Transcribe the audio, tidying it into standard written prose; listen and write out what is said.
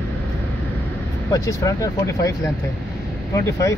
25 front और 45 length है, 25।